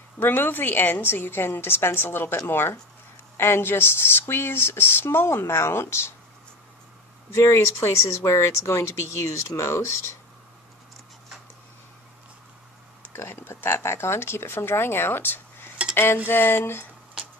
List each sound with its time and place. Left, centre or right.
0.2 s speech: left
7.3 s speech: left
13.1 s speech: left
15.9 s cutlery: left
16.3 s speech: left